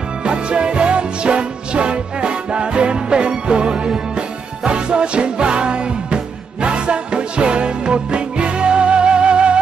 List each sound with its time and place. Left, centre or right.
0.2 s music: right